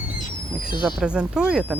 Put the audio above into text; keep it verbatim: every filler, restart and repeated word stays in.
Niech się zaprezentuje ten.